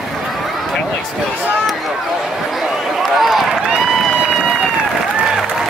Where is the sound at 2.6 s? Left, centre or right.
Centre.